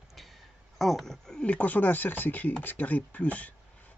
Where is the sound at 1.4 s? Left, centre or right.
Left.